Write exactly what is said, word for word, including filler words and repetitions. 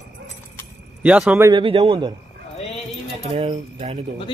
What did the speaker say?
या साम भाई, मैं भी जाऊँ अंदर? अपने रहने दो।